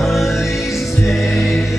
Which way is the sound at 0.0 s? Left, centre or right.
Centre.